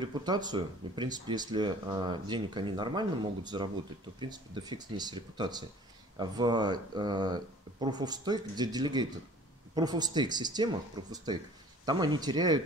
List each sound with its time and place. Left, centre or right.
0.0 s speech: centre